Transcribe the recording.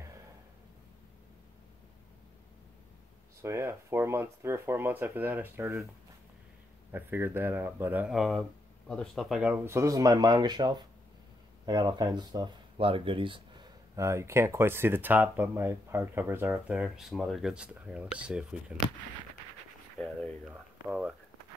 So yeah, 4 months, 3 or 4 months after that, I figured that out. But other stuff I got. So this is my manga shelf. I got all kinds of stuff, a lot of goodies. You can't quite see the top, but my hardcovers are up there. Some other good stuff. Here, let's see if we can. Yeah, there you go. Oh, look.